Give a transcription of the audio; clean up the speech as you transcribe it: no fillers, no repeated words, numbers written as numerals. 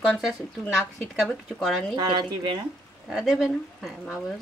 Conscious একটু নাক ছিটকাবে, কিছু করার নেই, তারা দিবে না, তারা দেবে না। হ্যাঁ, মা বলতো।